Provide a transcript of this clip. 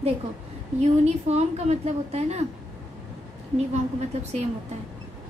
देखो यूनिफॉर्म का मतलब होता है ना, यूनिफॉर्म का मतलब सेम होता है।